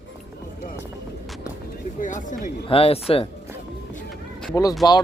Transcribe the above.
হ্যাঁ এসছে। বলো।